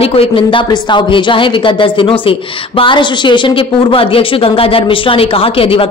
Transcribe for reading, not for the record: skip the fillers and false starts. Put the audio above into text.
को एक निंदा प्रस्ताव भेजा है। विगत 10 दिनों से बार एसोसिएशन के पूर्व अध्यक्ष गंगाधर मिश्रा ने कहा कि अधिवक्ता।